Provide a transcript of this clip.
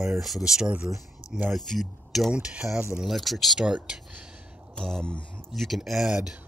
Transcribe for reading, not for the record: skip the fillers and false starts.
For the starter. Now, if you don't have an electric start, you can add